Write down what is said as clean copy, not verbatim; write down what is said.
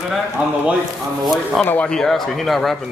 On the white. I don't know why he asking. He not rapping.